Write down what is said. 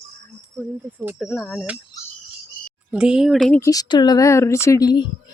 Full റിസോർട്ടുകളാണ്. ദേ ഇവിടെ എനിക്കിഷ്ടമുള്ള വേറൊരു ചെടി.